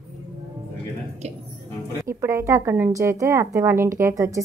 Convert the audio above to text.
ఇప్పుడైతే అక్కడ నుంచి అయితే అత్తయ్య వాళ్ళ ఇంటికి అయితే వచ్చేసి.